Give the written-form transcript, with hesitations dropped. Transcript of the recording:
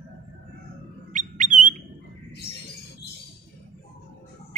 (no speech)